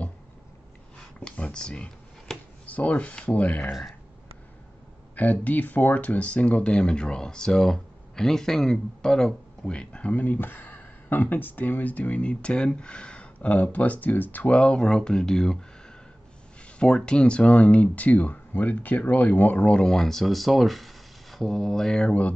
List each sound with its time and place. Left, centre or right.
1.2 s speech: left
2.7 s speech: left
5.1 s speech: left
10.1 s speech: left
14.5 s speech: left
16.7 s speech: centre; by 19.5 s left
19.5 s speech: left